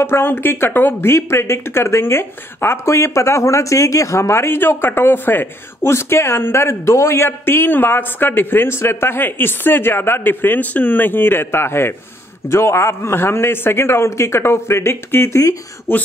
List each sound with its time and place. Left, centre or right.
0.0 s speech: left
5.9 s speech: left
7.2 s speech: left